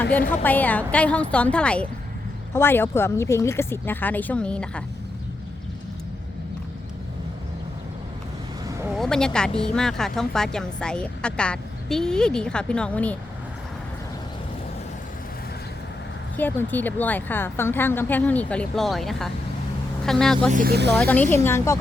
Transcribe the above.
เดินเข้าไปใกล้ห้องซ้อมเท่าไหร่ เพราะว่าเดี๋ยวเผื่อมีเพลงลิขสิทธิ์นะคะ ในช่วงนี้นะคะ โอ้บรรยากาศดีมากค่ะ ท้องฟ้าแจ่มใส อากาศดีดีค่ะ พี่น้องวันนี้ เคลียร์พื้นที่เรียบร้อยค่ะ ฟังทางกำแพงทางนี้ก็เรียบร้อยนะคะ ข้างหน้าก็เสร็จเรียบร้อย ตอนนี้ทีมงานก็